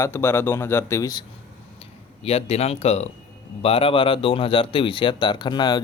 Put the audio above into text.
7/12/2023 या दिनांक 12/12/2023 या तारखांना आयोजित.